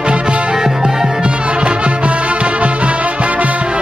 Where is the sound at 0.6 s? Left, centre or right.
Centre.